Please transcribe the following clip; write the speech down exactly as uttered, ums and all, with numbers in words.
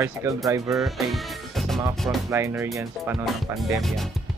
Tricycle driver ay isa sa mga frontliner yan sa panahon ng pandemya.